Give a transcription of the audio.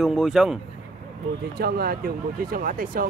Trường Bùi Xuân. Bùi Thị Xuân, trường Bùi Thị Xuân ở Tây Sơn.